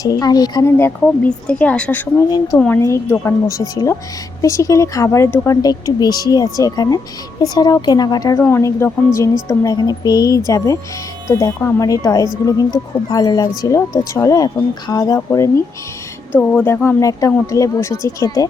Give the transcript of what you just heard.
আর এখানে দেখো বিচ থেকে আসার সময় কিন্তু অনেক দোকান বসেছিল। বেসিক্যালি খাবারের দোকানটা একটু বেশি আছে এখানে। এছাড়াও কেনাকাটারও অনেক রকম জিনিস তোমরা এখানে পেয়েই যাবে। তো দেখো আমার এই টয়েসগুলো কিন্তু খুব ভালো লাগছিল। তো চলো এখন খাওয়া দাওয়া করে নিই। তো দেখো আমরা একটা হোটেলে বসেছি খেতে।